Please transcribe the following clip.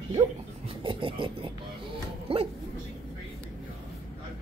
Yep. Come on.